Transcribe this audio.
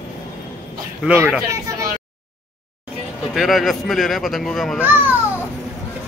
लो बेटा, तो 13 अगस्त में ले रहे हैं पतंगों का मज़ा।